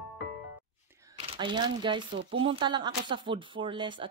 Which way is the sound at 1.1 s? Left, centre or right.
Centre.